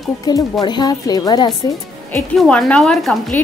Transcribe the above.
Cook ହେଲେ ବଢ଼ିଆ flavour ଆସେ। ଏଠି 1 ଆୱାର କମ୍ପ୍ଲିଟ୍।